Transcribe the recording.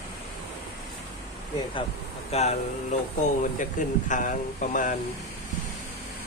เนี่ยครับ อาการโลโก้มันจะขึ้นค้างประมาณ